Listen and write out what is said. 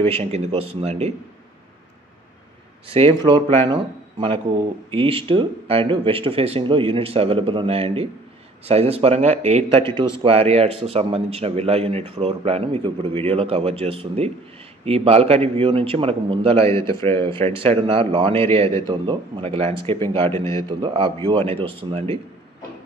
Elevation కిందకి వస్తుందండి. Same floor plan మనకు east and west ఫేసింగ్లో యూనిట్స్ అవైలబుల్ ఉన్నాయండి. సైజెస్ పరంగా 832 స్క్వేర్ యార్డ్స్ సంబంధించిన villa unit floor plan మీకు ఇప్పుడు వీడియోలో కవర్ చేస్తుంది. ఈ బాల్కనీ వ్యూ నుంచి మనకు ముందల ఏదైతే ఫ్రంట్ సైడ్ ఉన్న లాన్ ఏరియా ఏదైతే ఉందో, మనకు ల్యాండ్స్కేపింగ్ గార్డెన్ ఏదైతే ఉందో ఆ వ్యూ అనేది వస్తుందండి.